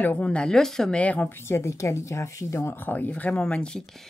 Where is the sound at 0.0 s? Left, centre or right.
Left; by 0.9 s centre.